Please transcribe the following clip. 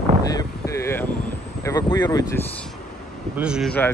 Эвакуируйтесь в ближайшие.